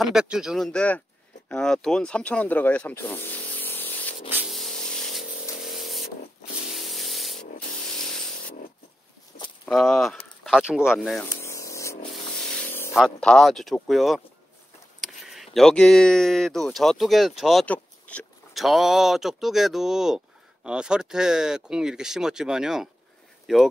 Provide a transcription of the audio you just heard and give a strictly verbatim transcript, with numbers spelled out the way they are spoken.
삼백 주 주는데, 어, 돈 삼천 원 들어가요. 삼천 원. 아, 다 준 것 같네요. 다, 다 아주 좋고요. 여기도 저쪽에, 저쪽, 저쪽 뚝에도, 어, 서리태 콩 이렇게 심었지만요.